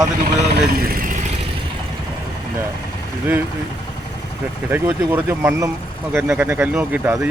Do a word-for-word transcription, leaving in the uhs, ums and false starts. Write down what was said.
യാതൊരു ഉപയോഗമില്ല എനിക്ക്. പിന്നെ ഇത് ഇടയ്ക്ക് വെച്ച് കുറച്ച് മണ്ണും പിന്നെ പിന്നെ കല്ലും ഒക്കെ ഇട്ട് അത്.